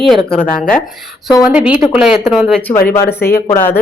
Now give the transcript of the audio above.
இருக்கிறதாங்க. So வந்து வீட்டுக்குள்ளே எத்தனை வந்து வச்சு வழிபாடு செய்யக்கூடாது.